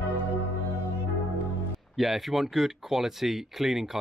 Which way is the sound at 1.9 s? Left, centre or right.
Centre.